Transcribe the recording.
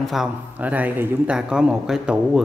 Phòng ở đây thì chúng ta có một cái tủ quần.